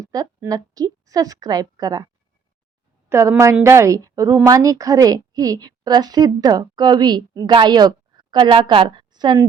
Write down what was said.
तर नक्की सबस्क्राईब करा. तर मंडळी, रुमानी खरे ही प्रसिद्ध कवी, गायक, कलाकार.